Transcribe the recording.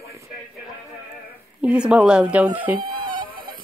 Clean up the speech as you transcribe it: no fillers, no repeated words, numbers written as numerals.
You just want love, don't you?